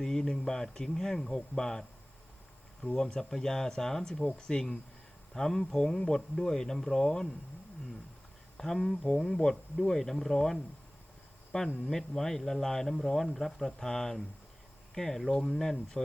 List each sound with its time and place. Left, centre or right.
0.0 s speech: centre
2.8 s speech: centre
8.5 s speech: centre
11.5 s speech: left
11.9 s speech: centre